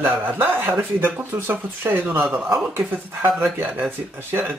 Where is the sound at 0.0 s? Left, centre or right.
Right.